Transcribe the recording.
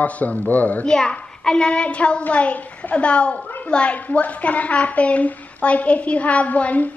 Awesome book. Yeah, and then it tells about what's going to happen, if you have one.